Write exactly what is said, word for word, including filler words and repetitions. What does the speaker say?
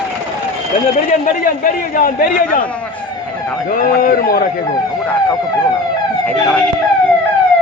বেরিয়ে যান, বেরিয়ে যান, বেরিয়ে যান, বেরিয়ে যান। ধর মরা কে গো। আর কাউকে বলো না, সাইডে দাঁড়ায়।